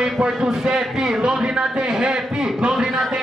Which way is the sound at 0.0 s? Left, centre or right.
Right.